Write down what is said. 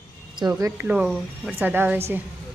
જો કેટલો વરસાદ આવે છે.